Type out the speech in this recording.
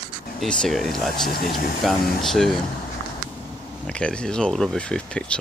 E-cigarette lighters need to be banned too. Okay, this is all the rubbish we've picked